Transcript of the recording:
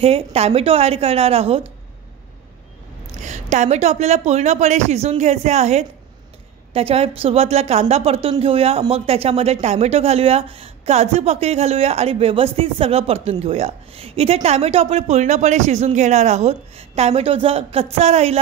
हे tomato add करणार आहोत. टॅमॅटो आपल्याला पूर्णपणे शिजून घ्यायचे आहेत. त्याच्यामुळे सुरुवातीला कांदा परतून घेऊया, मग त्याच्यामध्ये टॅमॅटो घालूया, काजू पाकळी घालूया आणि व्यवस्थित सगळं परतून घेऊया. इथे टॅमॅटो आपण पूर्णपणे शिजून घेणार आहोत. टॅमॅटो जर कच्चा राहिला.